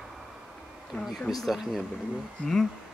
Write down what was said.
В других местах не были, да? М?